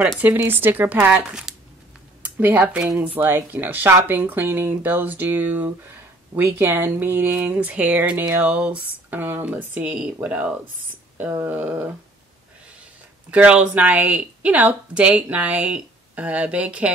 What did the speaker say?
Productivity sticker pack. They have things like, you know, shopping, cleaning, bills due, weekend meetings, hair, nails. Let's see what else. Girls night, you know, date night, vacay.